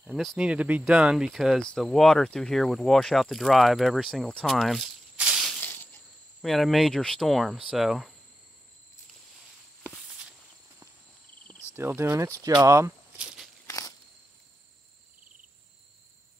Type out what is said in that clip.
And this needed to be done because the water through here would wash out the drive every single time we had a major storm. So still doing its job.